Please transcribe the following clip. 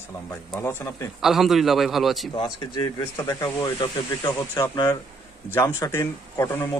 সালাম ভাই, ভালো আছেন আপনি? আলহামদুলিল্লাহ ভাই, ভালো আছি। তো আজকে যে ড্রেসটা দেখাবো এটা ফেব্রিকটা হচ্ছে আপনার জাম শাটিন কটনের।